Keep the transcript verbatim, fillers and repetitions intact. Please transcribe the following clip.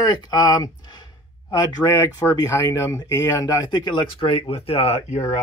Um, uh, drag for behind them, and I think it looks great with uh, your